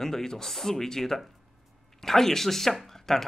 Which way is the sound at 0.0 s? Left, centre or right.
Centre.